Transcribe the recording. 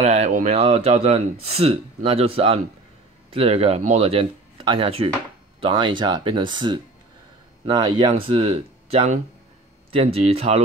来我们要校正4，那就是按这里有个 Mode 键按下去，短按一下变成4。那一样是将电极插入。